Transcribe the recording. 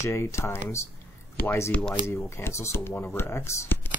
J times yz, yz will cancel, so 1 over x.